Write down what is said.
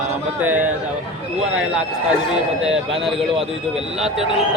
ಮತ್ತು ಹೂವನ ಎಲ್ಲ ಹಾಕಿಸ್ತಾ ಇದೀವಿ. ಮತ್ತು ಬ್ಯಾನರ್ಗಳು ಅದು ಇದು ಎಲ್ಲ ಥಿಯೇಟ್ರಲ್ಲೂ ಕೂಡ.